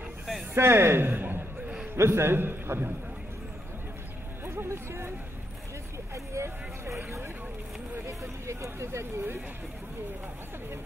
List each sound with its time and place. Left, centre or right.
0.6 s a man's voice: right
2.0 s a man's voice: right
4.5 s speech: right
6.1 s vehicle: right
8.1 s speech: right